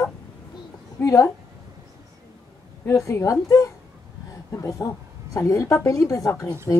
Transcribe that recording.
Mirad, el gigante empezó, salió del papel y empezó a crecer.